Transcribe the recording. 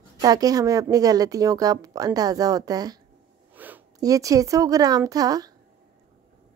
ताकि हमें अपनी गलतियों का अंदाज़ा होता है। ये 600 ग्राम था।